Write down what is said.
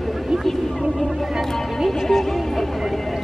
25から NHK へ送られます。